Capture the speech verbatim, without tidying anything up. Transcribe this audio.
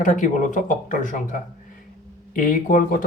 কি বলতো? অক্টাল সংখ্যা। এ ইকুয়াল কত?